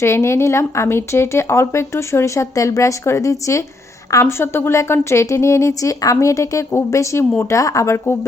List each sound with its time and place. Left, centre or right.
0.0 s a woman's voice: left